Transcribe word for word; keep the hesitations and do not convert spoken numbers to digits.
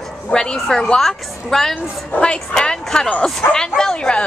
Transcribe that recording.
Ready for walks, runs, hikes, and cuddles, and belly rubs.